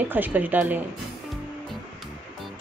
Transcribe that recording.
खसखस डालें।